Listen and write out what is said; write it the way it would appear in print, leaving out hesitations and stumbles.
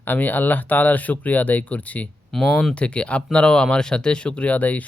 আমি আল্লাহ তাআলার শুকরিয়া আদায় করছি মন থেকে। আপনারাও আমার সাথে শুকরিয়া আদায়।